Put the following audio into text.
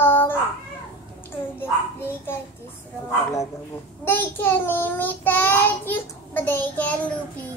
Duplicate is wrong. Alaga mo. They can imitate you, but they can duplicate.